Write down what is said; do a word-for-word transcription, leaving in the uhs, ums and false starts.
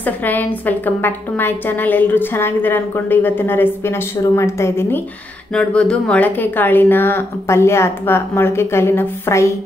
Friends, welcome back to my channel. ಎಲ್ಲರೂ ಚೆನ್ನಾಗಿದ್ದೀರ ಅಂದ್ಕೊಂಡು ಇವತ್ತಿನ ರೆಸಿಪಿನ ಶುರು ಮಾಡ್ತಾ ಇದ್ದೀನಿ. ನೋಡ್ಬೋದು, ಮೊಳಕೆ ಕಾಳಿನ ಪಲ್ಯ ಅಥವಾ ಮೊಳಕೆ ಕಾಳಿನ ಫ್ರೈ.